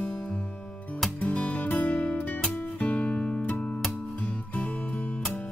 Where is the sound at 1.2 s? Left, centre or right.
Left.